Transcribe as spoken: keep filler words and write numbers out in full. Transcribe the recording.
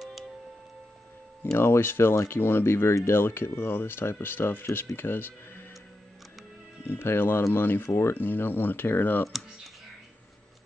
You always feel like you want to be very delicate with all this type of stuff just because you pay a lot of money for it and you don't want to tear it up.